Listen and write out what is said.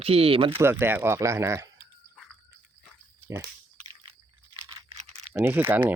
ที่มันเปลือกแตกออกแล้วนะ เนี่ย อันนี้คือกันนี่